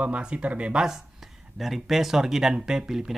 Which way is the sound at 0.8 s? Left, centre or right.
Centre.